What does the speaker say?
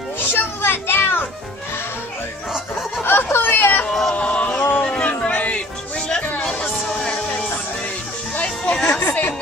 Shovel that down. Oh yeah. Oh, Nate. We left Noah so nervous. Life won't be the same.